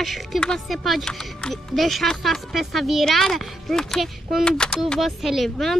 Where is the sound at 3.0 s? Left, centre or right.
Centre.